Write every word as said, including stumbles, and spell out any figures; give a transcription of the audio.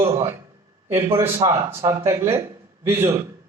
হয়। এরপরে সাত, সাত থাকলে বিজোড়।